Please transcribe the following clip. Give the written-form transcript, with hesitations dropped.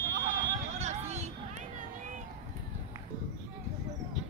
Ahora sí.